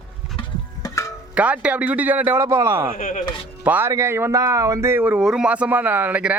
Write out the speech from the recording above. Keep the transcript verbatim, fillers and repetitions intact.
காட்டு அப்படி YouTube channel develop ஆகலாம். பாருங்க, இவன் தான் வந்து ஒரு ஒரு மாசமா நான் நினைக்கிறேன்.